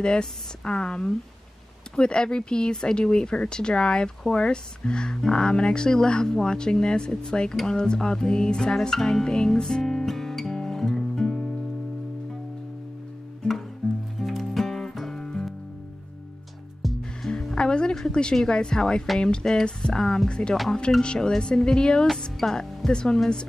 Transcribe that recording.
This with every piece. I do wait for it to dry, of course, and I actually love watching this. It's like one of those oddly satisfying things. I was going to quickly show you guys how I framed this because I don't often show this in videos, but this one was